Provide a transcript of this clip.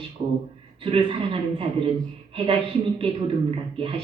하시고 주를 사랑하는 자들은 해가 힘있게 돋음 같게.